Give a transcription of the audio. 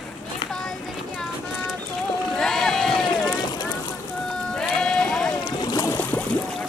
Nepal.